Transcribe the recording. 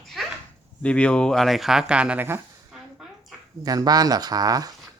รีวิวอะไรคะ การอะไรคะ การบ้านค่ะ การบ้านเหรอคะ?